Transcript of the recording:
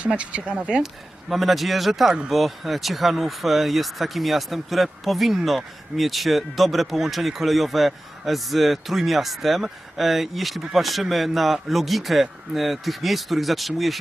Zatrzymać w Ciechanowie? Mamy nadzieję, że tak, bo Ciechanów jest takim miastem, które powinno mieć dobre połączenie kolejowe z Trójmiastem. Jeśli popatrzymy na logikę tych miejsc, w których zatrzymuje się